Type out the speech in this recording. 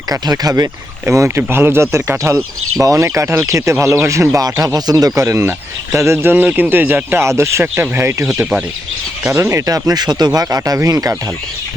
কাঁঠাল খাবেন এবং একটি ভালো জাতের কাঁঠাল বা অনেক কাঁঠাল খেতে ভালোবাসেন বা আঠা পছন্দ করেন না, তাদের জন্য কিন্তু এই জাতটা আদর্শ একটা ভ্যারাইটি হতে পারে, কারণ এটা আপনার শতভাগ আটাবিহীন কাঁঠাল।